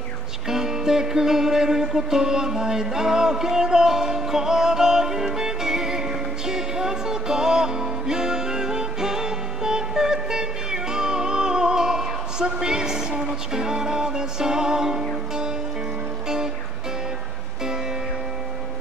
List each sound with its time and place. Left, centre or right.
0.5 s music: centre